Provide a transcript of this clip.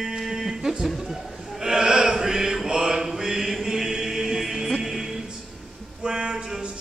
Everyone we meet. We're just